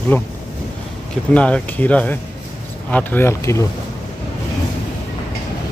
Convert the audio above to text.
लो कितना है खीरा है, 8 रियाल किलो।